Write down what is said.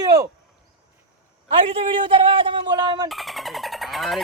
આવી રીતે વિડીયો ઉતારવા તમે બોલાવે મને. અરે.